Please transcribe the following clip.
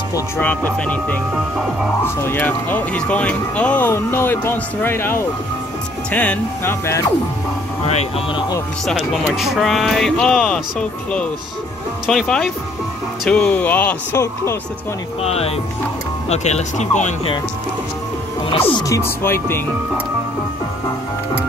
Drop, if anything. So yeah. Oh, he's going. Oh no, it bounced right out. 10, not bad. All right, I'm gonna, oh, he still has one more try. Oh, so close. 25? 2. Oh, so close to 25. Okay, let's keep going here. I'm gonna keep swiping.